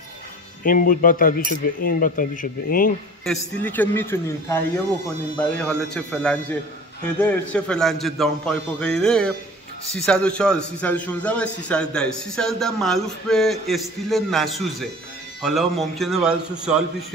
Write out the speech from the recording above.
این بود، بعد تبدیل شد به این، بعد تبدیل شد به این. استیلی که می‌تونین تهیه بکنین برای حالا چه فلنج header چه فلنج downpipe و غیره، 304، 316 و 310. 310 معروف به استیل نسوزه. حالا ممکنه براتون سوال پیش.